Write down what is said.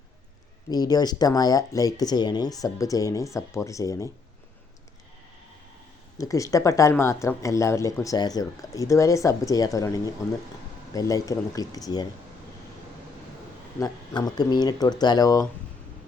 Video ഇഷ്ടമായ like ചെയ്യണേ, sub ചെയ്യണേ, സപ്പോർട്ട് ചെയ്യണേ. നിങ്ങൾക്ക് ഇഷ്ടപ്പെട്ടാൽ മാത്രം എല്ലാവരിലേക്കും ഷെയർ ചെയ്ത് കൊടുക്കുക. ഇതുവരെ സബ് ചെയ്യാത്തവരാണെങ്കിൽ ഒന്ന് ബെല്ലൈക്കൺ ഒന്ന് ക്ലിക്ക് ചെയ്യണേ. നമുക്ക് മീനിട്ട് കൊടുത്താലോ?